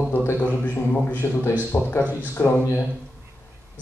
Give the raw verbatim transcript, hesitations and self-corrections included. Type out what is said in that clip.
Do tego, żebyśmy mogli się tutaj spotkać i skromnie.